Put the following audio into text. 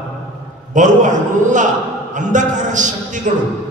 ಬರುವ ಎಲ್ಲ ಅಂಧಕಾರ ಶಕ್ತಿಗಳು.